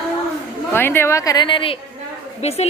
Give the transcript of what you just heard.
ಕೊಯ್ಂದ್ರವ್ವ ಕರೆನೇ ರೀ ಬಿಸಿಲು.